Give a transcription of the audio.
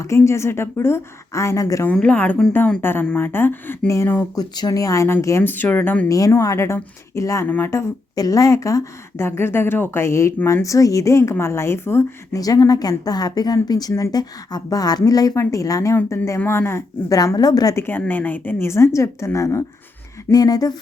Walking చేసేటప్పుడు ఆయన గ్రౌండ్లో ఆడుకుంటూ ఉంటారనమాట. నేను కూర్చొని ఆయన గేమ్స్ చూడడం, నేను ఆడడం ఇలా అనమాట. పెళ్ళయ్యాక దగ్గర దగ్గర ఒక 8 మంత్స్ ఇదే ఇంక మా లైఫ్. నిజంగా నాకు ఎంత హ్యాపీగా అనిపించిందంటే, అబ్బా! ఆర్మీ లైఫ్ అంటే ఇలానే ఉంటుందేమో అని భ్రమలో బ్రతికాను నేనైతే, నిజం చెప్తున్నాను. నేనైతే.